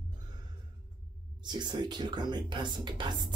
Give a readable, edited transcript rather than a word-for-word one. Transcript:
6 kilogram 8 person capacity.